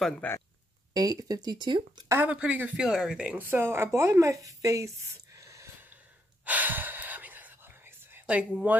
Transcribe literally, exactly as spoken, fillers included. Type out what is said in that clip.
Fun fact. eight fifty-two. I have a pretty good feel of everything. So I blotted my face like one.